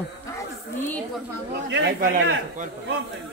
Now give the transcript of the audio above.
Ay, sí, por favor. Ahí para la Zacualpa.